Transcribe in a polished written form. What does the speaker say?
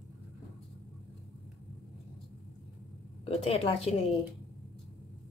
เขือเทศราชินี